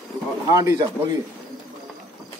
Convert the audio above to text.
हाँ डी साहब बोलिए।